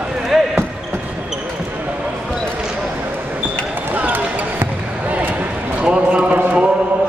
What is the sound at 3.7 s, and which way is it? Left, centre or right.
Basketball bounce, right.